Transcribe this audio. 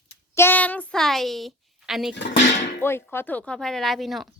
แกงใส่ อันนี้ โอ้ย ขอโทษขออภัยหลายๆ พี่น้อง